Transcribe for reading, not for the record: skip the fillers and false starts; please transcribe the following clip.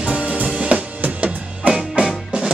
(no speech)